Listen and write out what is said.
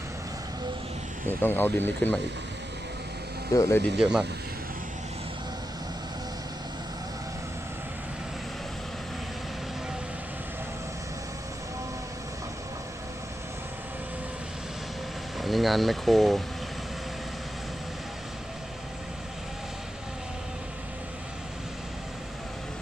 นี่ต้องเอาดินนี้ขึ้นมาอีก เยอะเลยดินเยอะมาก อันนี้งานแมคโคร